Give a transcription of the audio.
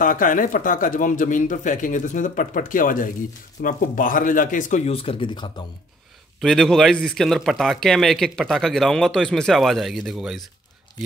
पटाखा है ना, ये पटाखा जब हम ज़मीन पर फेंकेंगे तो इसमें से पट पट की आवाज़ आएगी। तो मैं आपको बाहर ले जाके इसको यूज़ करके दिखाता हूँ। तो ये देखो गाइज, इसके अंदर पटाखे हैं, मैं एक एक पटाखा गिराऊंगा तो इसमें से आवाज़ आएगी। देखो गाइज।